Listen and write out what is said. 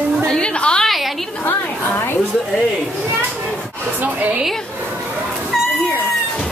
I need an I. I need an I. I. Where's the A? There's no A? Right here.